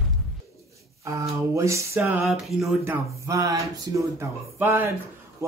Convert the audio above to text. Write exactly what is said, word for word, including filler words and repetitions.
Uh, what's up? You know the vibes, you know the vibes.